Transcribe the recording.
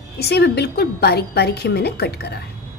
इसे भी बिल्कुल बारीक बारीक ही मैंने कट करा है।